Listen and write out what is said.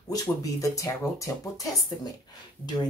Which would be the Tarot Temple Testament. During